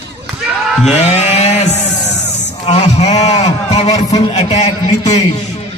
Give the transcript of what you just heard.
Yes, ఆహా, powerful attack Nitesh.